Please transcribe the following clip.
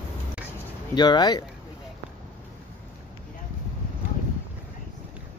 You alright?